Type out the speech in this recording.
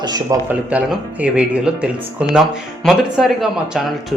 శుభ ఫలితాలను ఈ వీడియోలో తెలుసుకుందాం. మొదటిసారిగా మా ఛానల్